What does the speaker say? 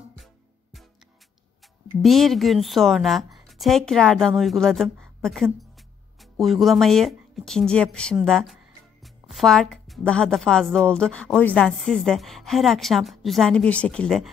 Bir gün sonra tekrardan uyguladım. Bakın, uygulamayı ikinci yapışımda fark daha da fazla oldu. O yüzden siz de her akşam düzenli bir şekilde